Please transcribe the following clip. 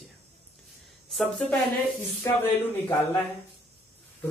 सबसे पहले इसका वैल्यू निकालना है।